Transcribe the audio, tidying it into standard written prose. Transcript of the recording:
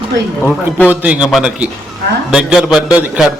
ఉడికిపోతుంది ఇంకా మనకి దగ్గర పడ్డది.